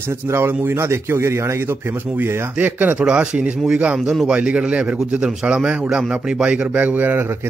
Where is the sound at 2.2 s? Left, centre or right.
Right.